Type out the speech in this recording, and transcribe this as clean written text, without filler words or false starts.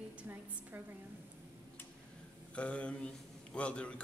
Tonight's program? Well, the